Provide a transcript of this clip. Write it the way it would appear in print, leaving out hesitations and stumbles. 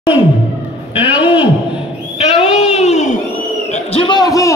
Um, é um, é um! De novo!